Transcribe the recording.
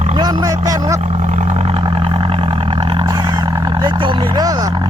ย้อนไม่เป็นครับ ได้จมอีกเด้อล่ะ